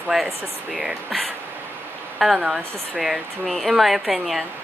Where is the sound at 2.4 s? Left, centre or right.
Centre.